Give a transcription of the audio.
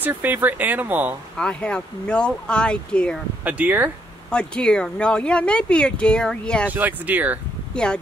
What's your favorite animal? I have no idea. A deer? A deer, no. Yeah, maybe a deer, yes. She likes deer. Yeah,